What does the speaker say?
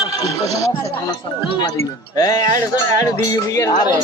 আরে।